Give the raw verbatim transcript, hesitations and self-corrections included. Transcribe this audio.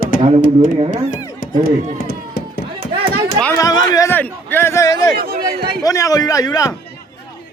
ဒါလည်းဘူးလို့ရနော်ဟေး ဘာဘာဘာပြေးတဲ့ပြေးတဲ့ပြေးကိုနေရာကိုယူလာယူလာ။